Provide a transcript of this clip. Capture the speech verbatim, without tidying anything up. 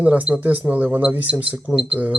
Раз натиснули, вона вісім секунд.